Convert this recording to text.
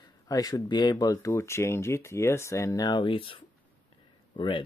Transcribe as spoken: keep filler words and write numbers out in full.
I should be able to change it, yes, and now it's red.